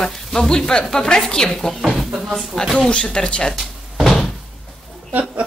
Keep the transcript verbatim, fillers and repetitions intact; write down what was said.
Бабуль, поправь кепку, а то уши торчат.